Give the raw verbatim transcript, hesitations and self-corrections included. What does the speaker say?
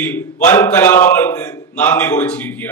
വൻ കലാപങ്ങൾക്ക് നാന്ദി കുറിച്ചിരിക്കുകയാണ്.